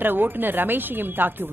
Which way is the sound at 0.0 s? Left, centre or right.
Right.